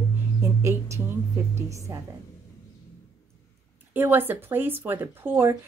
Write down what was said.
In 1857. It was a place for the poor.